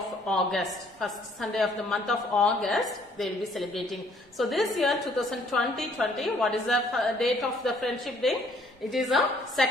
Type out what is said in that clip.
August, first Sunday of the month of August, they will be celebrating. So this year 2020, what is the date of the Friendship Day? It is a